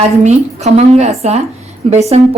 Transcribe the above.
आज मी खमंग असा बेसन.